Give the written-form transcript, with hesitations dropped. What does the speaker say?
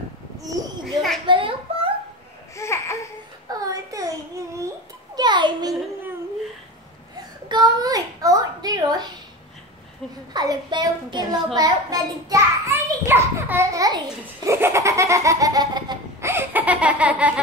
Ý, béo quá. Ôi, tự nhiên dài mình. Con ơi, ủa đi rồi. Hay là béo, kilo béo, ba đi chạy.